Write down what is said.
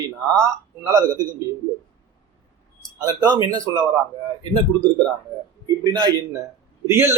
அப்படின்னா உன்னால அதை கத்துக்க முடிய முடியாது. அந்த டேர்ம் என்ன சொல்ல வராங்க, என்ன கொடுத்துருக்குறாங்க, இப்படின்னா என்ன, ரியல்.